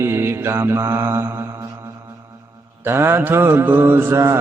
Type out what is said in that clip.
kāmā. Tathūpūjā.